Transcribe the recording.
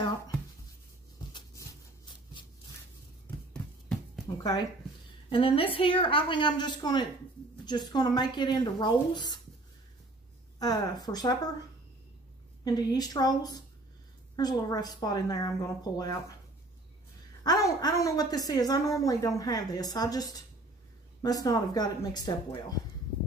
Out. Okay. And then this here, I think I'm just gonna make it into rolls for supper, into yeast rolls. There's a little rough spot in there I'm gonna pull out. I don't know what this is. I normally don't have this. I just must not have got it mixed up well.